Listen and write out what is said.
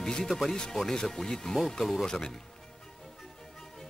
Visita París, on és acollit molt calorosament.